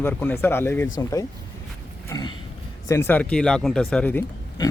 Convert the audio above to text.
వరకు ఉన్నాయి sir. Alloy wheels ఉంటాయి. Sensor key lock ఉంటుంది సార్ ఇది.